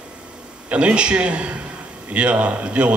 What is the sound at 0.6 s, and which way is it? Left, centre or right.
A man's voice, right.